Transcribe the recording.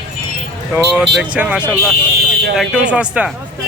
তো দেখছেন মাশাআল্লাহ একদম সস্তা।